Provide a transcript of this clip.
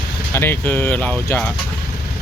อันนี้คือเราจะ